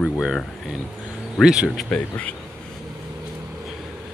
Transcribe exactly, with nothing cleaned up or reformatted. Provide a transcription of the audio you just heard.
Everywhere in research papers.